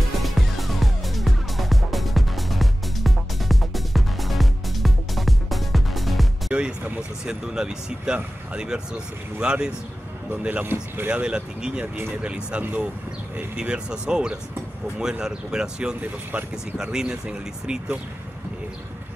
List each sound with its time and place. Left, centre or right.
0.2 s music: centre
6.5 s music: right
7.2 s speech: centre
10.5 s speech: right
11.1 s speech: centre